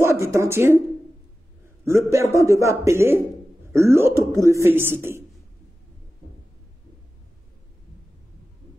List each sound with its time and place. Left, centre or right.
0.0 s a man's voice: centre
1.9 s a man's voice: centre